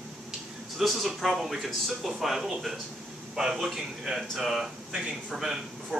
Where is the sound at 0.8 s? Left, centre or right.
Centre.